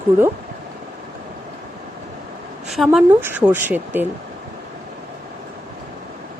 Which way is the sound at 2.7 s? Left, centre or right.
Centre.